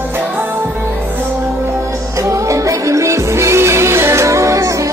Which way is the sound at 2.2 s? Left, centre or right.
Right.